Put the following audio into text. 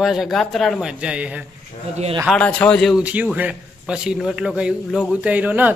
પાછા ગાત્રાળમાં જ જાય છે. અત્યારે 6:30 જેવું થયું છે. પછીનો એટલો કઈ વ્લોગ ઉતાર્યો ના.